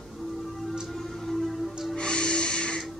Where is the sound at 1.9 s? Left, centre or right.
Left.